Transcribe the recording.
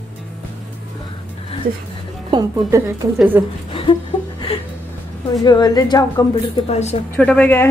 Computer मुझे बोलते जाओ कंप्यूटर के पास जाओ। छोटा भाई गया।